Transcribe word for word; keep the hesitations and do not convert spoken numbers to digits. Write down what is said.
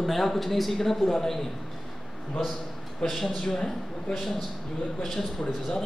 नया कुछ नहीं सीखना, पुराना ही है बस। क्वेश्चंस जो हैं वो क्वेश्चंस जो है क्वेश्चंस थोड़े से ज़्यादा।